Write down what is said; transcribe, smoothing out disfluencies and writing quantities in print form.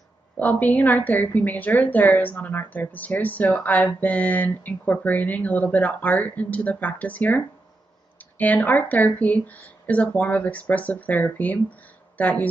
While being an art therapy major, there is not an art therapist here, so I've been incorporating a little bit of art into the practice here. And art therapy is a form of expressive therapy that uses